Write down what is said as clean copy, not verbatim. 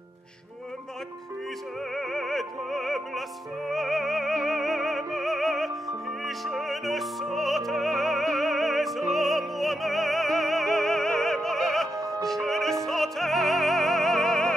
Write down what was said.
Je m'accusais de blasphème et je ne sentais en moi-même, je ne sentais.